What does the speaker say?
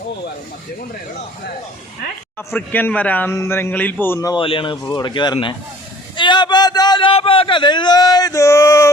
African വനാന്തരങ്ങളിൽ പോകുന്ന പോലെയാണ് ഇപ്പോൾ ഇവിടേക്ക് വരണേ.